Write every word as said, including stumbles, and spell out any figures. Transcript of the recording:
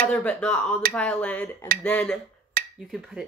But not on the violin, and then you can put it.